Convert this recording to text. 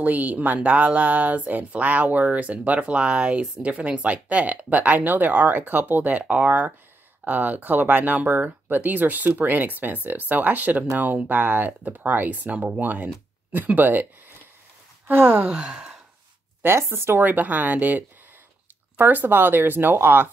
Mandalas and flowers and butterflies and different things like that. But I know there are a couple that are color by number, but these are super inexpensive. So I should have known by the price, number one. But that's the story behind it. First of all, there is no author.